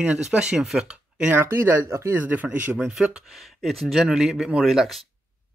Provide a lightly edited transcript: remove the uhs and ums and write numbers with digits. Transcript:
Especially in fiqh. In Aqeedah is a different issue, but in fiqh, it's generally a bit more relaxed.